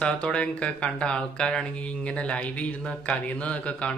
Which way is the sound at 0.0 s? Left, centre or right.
Centre.